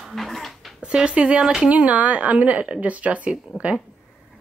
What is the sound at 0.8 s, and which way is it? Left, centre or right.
A woman's voice, right.